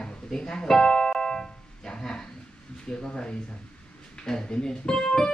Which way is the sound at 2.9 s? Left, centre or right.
Left.